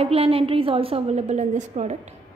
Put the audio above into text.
Line entry is also available in this product.